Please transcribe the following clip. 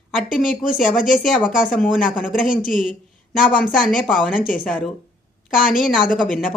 అట్టి మీకు సేవ చేసే అవకాశము నాకు అనుగ్రహించి నా వంశాన్నే పావనం చేశారు. కానీ నాదొక విన్నపం.